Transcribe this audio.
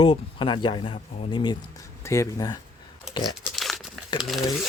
รูปขนาดใหญ่นะครับโอ้นี่มีเทปอีกนะ แกะ กันเลย